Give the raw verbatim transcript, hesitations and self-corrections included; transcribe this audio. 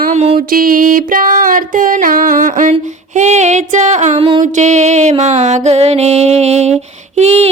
आमुची प्रार्थना अन हेच आमुचे मागणे. ही.